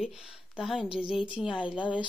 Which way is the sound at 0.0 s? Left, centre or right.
Centre.